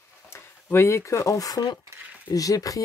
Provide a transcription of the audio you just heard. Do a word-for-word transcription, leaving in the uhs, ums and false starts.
Vous voyez qu'en fond, j'ai pris